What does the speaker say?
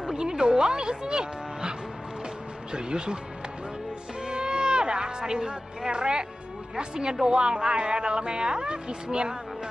Begini doang nih isinya. Hah? Serius lu? Dasar ibu kere. Isinya doang kayak dalamnya ya, kismin.